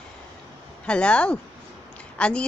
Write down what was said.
Hello. And the